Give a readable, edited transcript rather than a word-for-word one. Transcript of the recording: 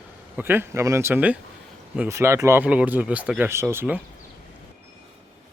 Okay, గమనించండి. మీకు flat లోపల కూడా చూపిస్తా గెస్ట్ హౌస్లో.